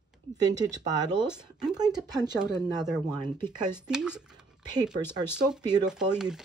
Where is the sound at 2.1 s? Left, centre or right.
Centre.